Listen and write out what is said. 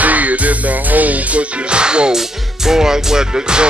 dead in the hole, 'cause you swole. Boy, where to go?